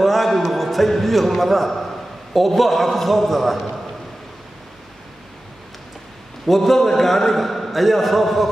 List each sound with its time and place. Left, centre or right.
0.0 s a sound: centre
2.3 s a man's voice: centre
6.4 s a man's voice: centre